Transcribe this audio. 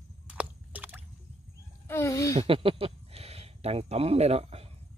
ดังต้อมเลยเนาะ